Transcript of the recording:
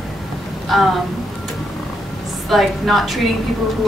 Like not treating people who